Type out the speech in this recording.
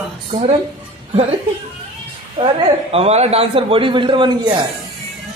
करण, अरे अरे हमारा dancer body builder बन गया है।